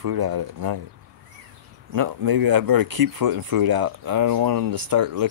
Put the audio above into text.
Food out at night. No, maybe I better keep putting food out. I don't want them to start looking.